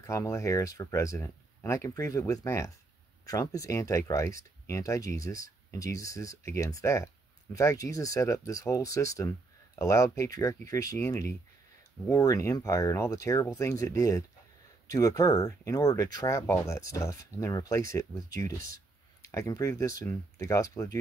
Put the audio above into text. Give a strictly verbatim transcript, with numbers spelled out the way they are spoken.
Kamala Harris for president, and I can prove it with math. Trump is Antichrist, anti-Jesus, and Jesus is against that. In fact, Jesus set up this whole system, allowed patriarchy Christianity, war and empire, and all the terrible things it did to occur in order to trap all that stuff and then replace it with Judas. I can prove this in the Gospel of Judas.